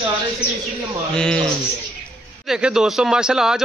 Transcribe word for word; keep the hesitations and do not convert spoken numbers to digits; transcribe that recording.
आ रहे, इसलिए इसलिए मार। देखे दोस्तों, माशाल्लाह आज।